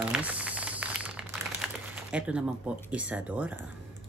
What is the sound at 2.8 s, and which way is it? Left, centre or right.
Speech, centre.